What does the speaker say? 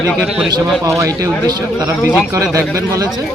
পাবলিকের পরিষেবা পাওয়া এটাই উদ্দেশ্য। তারা ভিজিট করে দেখবেন বলেছে।